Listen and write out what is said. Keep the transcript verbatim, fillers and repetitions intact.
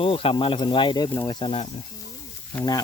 อ้ขับมาแล้วเพิ่นไว้เด้อพี่น้องเอ้ยสนาม ห้องน้ำ